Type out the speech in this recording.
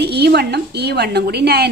ഈ 1ഉം ഈ 1ഉം കൂടി 9.